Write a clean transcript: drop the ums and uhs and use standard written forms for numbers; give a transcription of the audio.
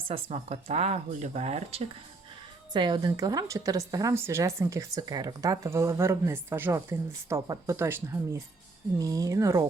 Вся смакота, гуліверчик. Це є 1 кг 400 г свіжесеньких цукерок. Дата виробництва жовтень-листопад поточного року.